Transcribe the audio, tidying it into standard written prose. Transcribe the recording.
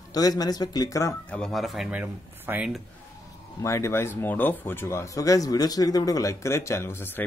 तो गाइस मैंने इस पर क्लिक करा, अब हमारा find my device mode off हो चुका। So guys video अच्छी लगी तो वीडियो को लाइक करें, चैनल को सब्सक्राइब।